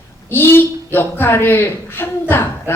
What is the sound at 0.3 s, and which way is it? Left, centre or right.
A woman's voice, left.